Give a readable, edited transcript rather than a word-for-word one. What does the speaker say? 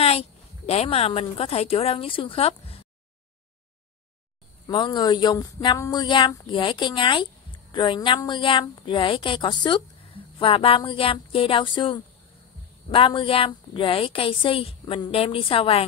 Hai, để mà mình có thể chữa đau nhức xương khớp, mọi người dùng 50g rễ cây ngái, rồi 50g rễ cây cỏ xước và 30g dây đau xương, 30g rễ cây si, mình đem đi sao vàng.